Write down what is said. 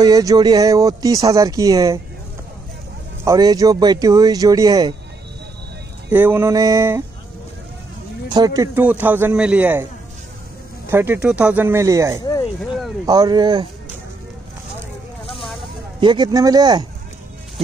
ये जोड़ी है वो 30,000 की है। और ये जो बैठी हुई जोड़ी है ये उन्होंने 32,000 में लिया है, 32,000 में लिया है। और ये कितने में लिया है?